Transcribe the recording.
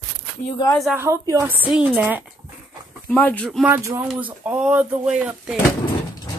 You guys, I hope y'all seen that. My drone was all the way up there.